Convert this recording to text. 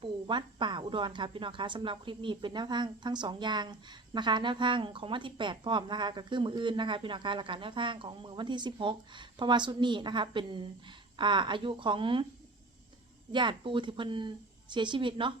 ปู่วัดป่าอุดรค่ะพี่น้องคะสำหรับคลิปนี้เป็นแนวทางทั้งสองอย่างนะคะ แนวทางของวันที่ 8 พร้อมนะคะ ก็คือมืออื่นนะคะพี่น้องคะและการแนวทางของมือวันที่ 16 เพราะว่าสุดนี้นะคะเป็นอายุของ ญาติปู่ที่เพิ่นเสียชีวิตเนาะ